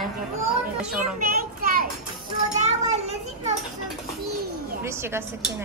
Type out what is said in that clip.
小籠包。 Make that so that one Lizzie looks so cute. ルシが好きな。